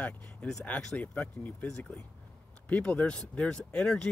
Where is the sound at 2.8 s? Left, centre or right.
Centre.